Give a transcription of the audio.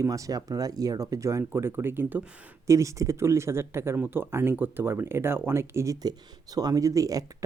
মাসে আপনারা ইয়ারড্রপে জয়েন করে করে কিন্তু 30 থেকে 40 হাজার টাকার মতো আর্নিং করতে পারবেন, এটা অনেক ইজিতে। সো আমি যদি একটা